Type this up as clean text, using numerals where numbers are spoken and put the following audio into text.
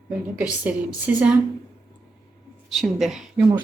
Böyle göstereyim size. Şimdi yumurta.